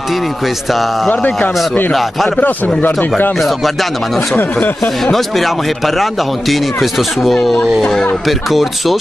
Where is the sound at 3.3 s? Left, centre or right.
Centre.